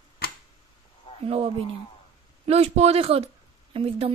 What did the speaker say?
הם לא בבניין. לא, יש פה עוד אחד. הם מזדמנים.